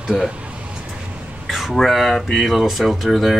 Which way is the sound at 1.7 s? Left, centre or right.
Centre.